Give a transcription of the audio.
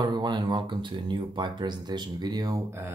Everyone, and welcome to a new PyPresentation video.